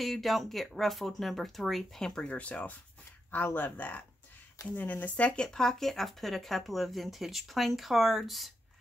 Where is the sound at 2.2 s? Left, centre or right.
Left; by 8.5 s centre.